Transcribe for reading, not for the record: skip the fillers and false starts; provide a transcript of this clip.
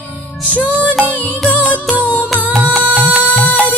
শুনি গো তোমার।